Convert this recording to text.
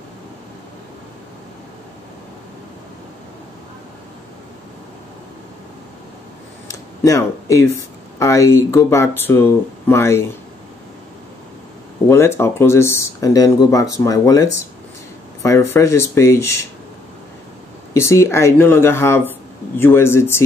Now, if I go back to my wallet, I'll close this and then go back to my wallet. If I refresh this page, you see I no longer have USDT.